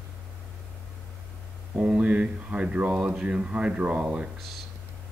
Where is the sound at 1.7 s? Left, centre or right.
Centre.